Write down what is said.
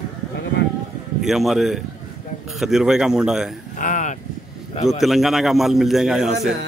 ये हमारे खदीर भाई का मुंडा है, जो तेलंगाना का माल मिल जाएगा यहाँ से।